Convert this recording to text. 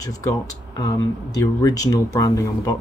Have got the original branding on the box.